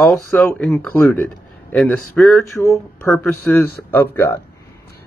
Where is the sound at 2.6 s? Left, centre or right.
Left.